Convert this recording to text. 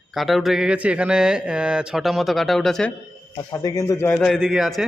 Cut out রেখে গেছি, এখানে 6টা মতো কাট আউট আছে। আর সাথে কিন্তু জয়দা এদিকে আছে।